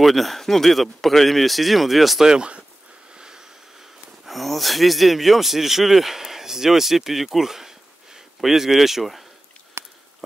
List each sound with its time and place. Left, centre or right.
0.0 s speech: centre
2.2 s speech: right
3.2 s a sound: centre
4.3 s speech: centre